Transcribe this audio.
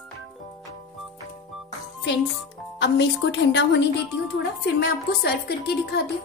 Friends, अब मैं इसको ठंडा होने देती हूँ थोड़ा, फिर मैं आपको सर्व करके दिखाती हूँ।